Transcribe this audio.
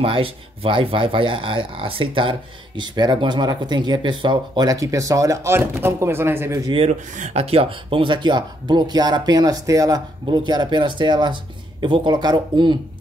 Mais, vai aceitar. Espera algumas maracutenguinhas, pessoal. Olha aqui, pessoal, olha, olha. Estamos começando a receber o dinheiro. Aqui, ó, vamos aqui, ó, bloquear apenas tela, bloquear apenas telas. Eu vou colocar o 1.